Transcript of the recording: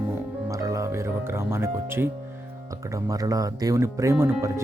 మరలా వేరొక గ్రామానికి వచ్చి అక్కడ మరలా దేవుని ప్రేమను పరిచయం.